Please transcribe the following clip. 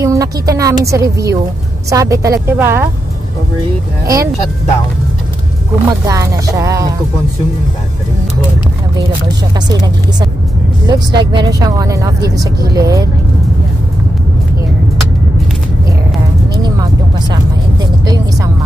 Yung nakita namin sa review, sabi talaga, diba? Overheat and shut down. Gumagana siya. Nagko-consume ng battery. Available siya kasi nag-iisa. Looks like meron siyang on and off dito sa gilid. Here. There. Mini mount yung kasama. And then ito yung isang mount.